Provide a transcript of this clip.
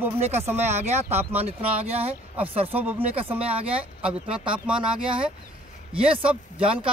बोने का समय आ गया, तापमान इतना आ गया है, अब सरसों बोने का समय आ गया है, अब इतना तापमान आ गया है। ये सब जानकारी।